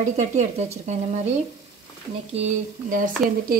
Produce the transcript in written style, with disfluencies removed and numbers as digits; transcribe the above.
வடிகட்டி எடுத்து வச்சுருக்கேன். இந்த மாதிரி இன்றைக்கி இந்த அரிசி வந்துட்டு.